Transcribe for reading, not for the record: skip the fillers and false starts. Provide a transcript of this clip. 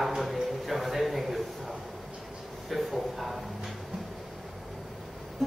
วันนี้จะมาเล่นเพลงหยุดครับ ด้วยโฟล์คครับ